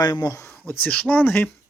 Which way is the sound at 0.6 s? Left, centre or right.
Left.